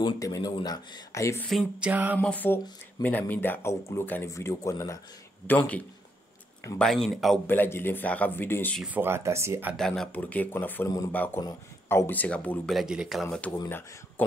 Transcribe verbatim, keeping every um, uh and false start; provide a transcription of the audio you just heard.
Don tɛmɛnenw na, a ye fɛn caman fɔ, n bɛna min da aw tulo kan ni vidéo kɔnɔna na. Donc n b'a ɲini aw bɛɛ lajɛlen fɛ, a ka vidéo in suit fo ka taa se a dan na, pour que kunnafoni minnu b'a kɔnɔ, aw bɛ se ka b'olu bɛɛ lajɛlen kalama cogo min na.